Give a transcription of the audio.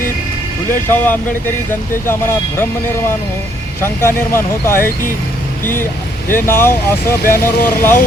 फुले शाहू आंबेडकरी जनतेच्या मनात भ्रम निर्माण हो, शंका निर्माण होत आहे की हे नाव असं बॅनरवर लावून.